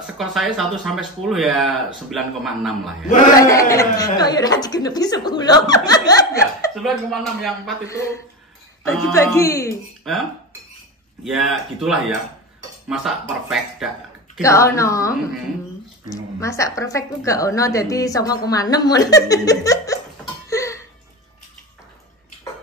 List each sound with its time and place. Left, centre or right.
0.0 s speech: centre
3.3 s a woman's voice: centre
6.7 s speech: centre
9.1 s a woman's voice: centre
10.1 s speech: centre
11.2 s speech: centre
14.4 s a woman's voice: centre
16.3 s a woman's voice: centre
20.4 s a sound: centre